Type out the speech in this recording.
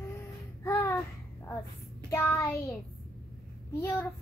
The sky is beautiful.